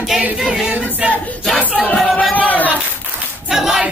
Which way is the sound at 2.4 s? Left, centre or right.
Left.